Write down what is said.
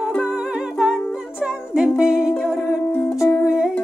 복을 받는 참된 비결은 주의.